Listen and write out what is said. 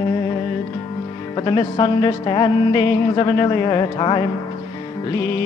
But the misunderstandings of an earlier time lead.